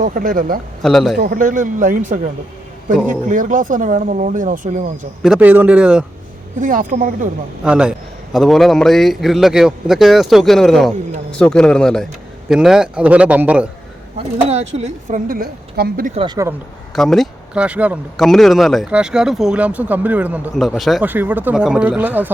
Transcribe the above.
Stock headlight അല്ല. അല്ലല്ലേ? Stock ഹെഡ്ലൈറ്റിൽ lines ഒക്കെ ഉണ്ട്. അപ്പോൾ എനിക്ക് ക്ലിയർ ഗ്ലാസ് തന്നെ വേണമെന്നുള്ളതുകൊണ്ട് ഞാൻ ഓസ്ട്രേലിയ വാങ്ങിച്ചത്. ഇതിപ്പോൾ ഏത് വണ്ടിയുടെ? ഇത് ഈ ആഫ്റ്റർ മാർക്കറ്റ് വരുന്നതാണ്. അല്ലേ? അതുപോലെ നമ്മുടെ ഈ ഗ്രില്ലൊക്കെയോ? ഇതൊക്കെ സ്റ്റോക്ക് തന്നെ വരുന്നതാണോ? സ്റ്റോക്ക് തന്നെ വരുന്നതല്ലേ? പിന്നെ അതുപോലെ ബമ്പർ. ഇതിന് ആക്ച്വലി ഫ്രണ്ടിൽ company crash guard ഉണ്ട്. Company crash guard ഉണ്ട്. കമ്പനി വരുന്നതല്ലേ? ക്രാഷ് ഗാർഡും ഫോഗ് ലാംപ്സും കമ്പനി വരുന്നുണ്ട്. ഉണ്ട്, പക്ഷേ പക്ഷേ ഇവിടുത്തെ മോട്ടോർ വെഹിക്കിൾ അത്.